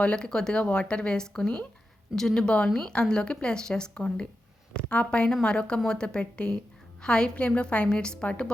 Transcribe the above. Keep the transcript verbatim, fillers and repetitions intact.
బౌల్లోకి కొద్దిగా వాటర్ వేసుకుని జున్ను బౌల్ని అందులోకి ప్లేస్ చేసుకోండి. ఆ పైన మరొక మూత పెట్టి హై ఫ్లేమ్లో ఫైవ్ మినిట్స్ పాటు.